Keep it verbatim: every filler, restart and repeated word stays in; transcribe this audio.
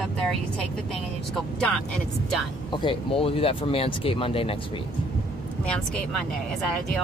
Up there, you take the thing and you just go done, and it's done. Okay, well, we'll do that for Manscape Monday next week. Manscape Monday. Is that a deal?